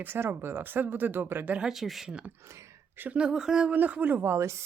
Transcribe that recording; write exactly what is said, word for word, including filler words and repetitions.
Все робила, все буде добре, Дергачівщина. Щоб не, не хвилювались.